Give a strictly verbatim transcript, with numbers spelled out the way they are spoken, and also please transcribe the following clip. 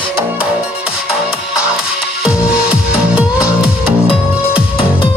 (no speech)